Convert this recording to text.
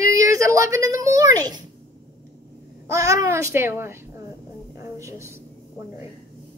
New Year's at 11 in the morning. I don't understand why. I was just wondering.